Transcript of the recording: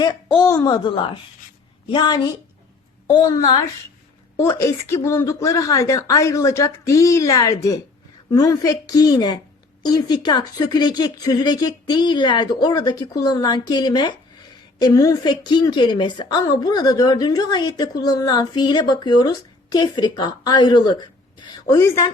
Olmadılar. Yani onlar o eski bulundukları halden ayrılacak değillerdi. Munfekkine, infikak, sökülecek, çözülecek değillerdi. Oradaki kullanılan kelime munfekkin kelimesi. Ama burada 4. ayette kullanılan fiile bakıyoruz. Tefrika, ayrılık. O yüzden